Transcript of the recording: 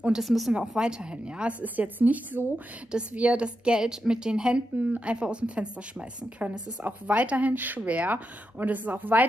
Und das müssen wir auch weiterhin, ja. Es ist jetzt nicht so, dass wir das Geld mit den Händen einfach aus dem Fenster schmeißen können. Es ist auch weiterhin schwer und es ist auch weiterhin